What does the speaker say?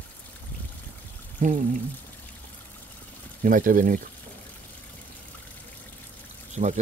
Nu mai trebuie nimic. Să mai.